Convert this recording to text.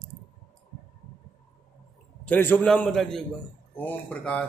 चलिए, शुभ नाम बता दीजिए एक बार। ओम प्रकाश।